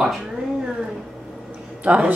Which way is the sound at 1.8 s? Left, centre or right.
Right.